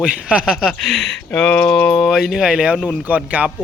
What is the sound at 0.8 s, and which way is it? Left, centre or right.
Speech, centre.